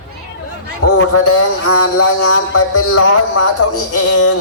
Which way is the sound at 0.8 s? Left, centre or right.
Left.